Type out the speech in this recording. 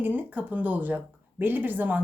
Zenginlik kapında olacak. Belli bir zaman.